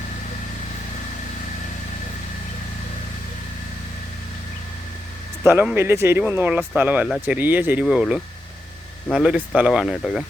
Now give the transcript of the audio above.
സ്ഥലം വലിയ ചെരിവൊന്നുമുള്ള സ്ഥലമല്ല, ചെറിയ ചെരിവേ ഉള്ളൂ. നല്ലൊരു സ്ഥലമാണ് കേട്ടോ ഇത്.